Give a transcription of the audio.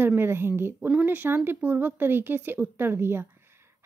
घर में रहेंगे, उन्होंने शांतिपूर्वक तरीके से उत्तर दिया।